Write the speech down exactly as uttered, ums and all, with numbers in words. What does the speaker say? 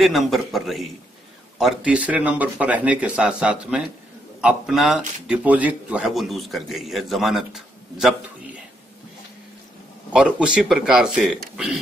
Number पर रही और तीसरे नंबर पर रहने के साथ साथ में अपना डिपॉजिट जो है वो लूज कर गई है, जमानत जब्त हुई है। और उसी प्रकार से।